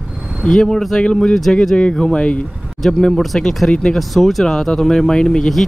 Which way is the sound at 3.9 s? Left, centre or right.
Centre.